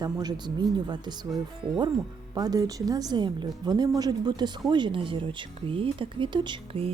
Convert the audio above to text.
Та можуть змінювати свою форму, падаючи на землю. Вони можуть бути схожі на зірочки та квіточки.